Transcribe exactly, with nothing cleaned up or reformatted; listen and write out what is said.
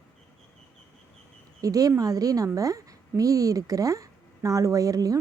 இதே மாதிரி நம்ம மீதி இருக்கிற நாலு ஒயர்லேயும்.